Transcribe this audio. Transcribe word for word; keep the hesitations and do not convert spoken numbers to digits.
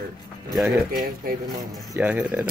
Y'all hear? Ass baby mama. Y'all hear that?